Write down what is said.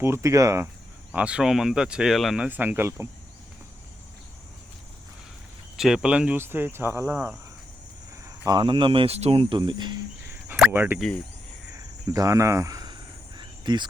పూర్తిగా ఆశ్రమం అంతా చేయాలన్నది సంకల్పం. చేపలను చూస్తే చాలా ఆనందం వేస్తూ ఉంటుంది. వాటికి దానా.